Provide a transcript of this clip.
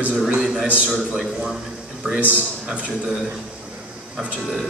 Was a really nice sort of like warm embrace after the